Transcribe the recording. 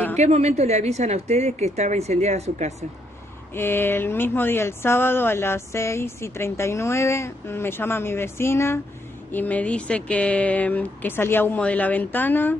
¿En qué momento le avisan a ustedes que estaba incendiada su casa? El mismo día, el sábado, a las 6:39, me llama mi vecina y me dice que salía humo de la ventana.